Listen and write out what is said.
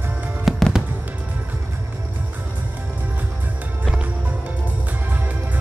(no speech)